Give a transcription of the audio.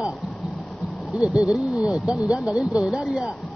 Sigue Pedrinho, está Miranda dentro del área.